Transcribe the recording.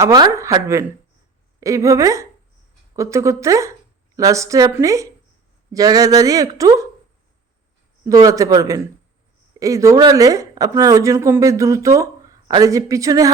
আবার হাঁটবেন। এইভাবে করতে করতে লাস্টে আপনি জায়গায় দাঁড়িয়ে একটু দৌড়াতে পারবেন। এই দৌড়ালে আপনার ওজন কমবে দ্রুত। আর এই যে পিছনে।